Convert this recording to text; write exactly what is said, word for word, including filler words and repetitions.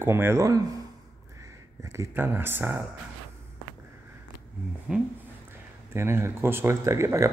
Comedor. Y aquí está la sala. Uh-huh. Tienes el coso este aquí para que